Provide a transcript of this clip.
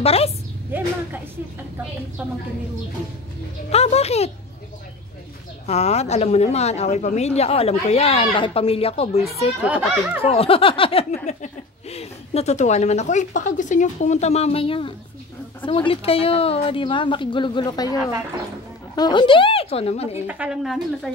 Bares? Di mga kaisip, ang pamangkin ni Rudy. Ah, bakit? Ah, alam mo naman, away pamilya. Oh, alam ko yan. Dahil pamilya ko, buisit, yung kapatid ko. Natutuwa naman ako. Eh, baka gusto niyo pumunta mamaya. Sumaglit kayo, di ba? Makigulo-gulo kayo. Oh, hindi! Ikaw naman eh. Makita ka lang namin, masaya.